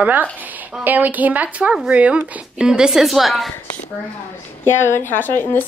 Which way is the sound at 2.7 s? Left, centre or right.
Centre.